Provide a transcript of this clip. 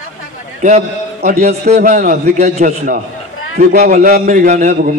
ကဲ audience သ့ၣ်တဖၣ်နီၤ သုကဲ judge နီၤ, သုကွၢ်ပှၤလၢအမ့ၢ်တဂၤန့ၣ် ပကမ